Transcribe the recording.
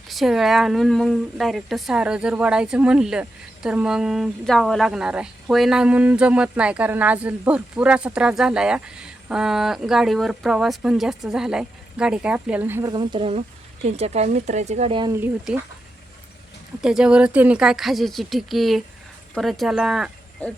शेळ्या आणून मग डायरेक्ट सारं जर वडायचं म्हणलं तर मग जावं लागणार आहे. होय नाही म्हणून जमत नाही, कारण आज भरपूर असा त्रास झाला आहे. गाडीवर प्रवास पण जास्त झाला आहे. गाडी काय आपल्याला नाही बरं का मित्रांनो, त्यांच्या काय मित्राची गाडी आणली होती, त्याच्यावरच त्यांनी काय खाजेची ठिकी परत त्याला.